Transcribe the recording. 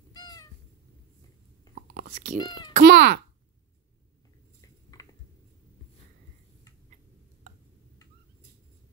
Oh, that's cute. Come on.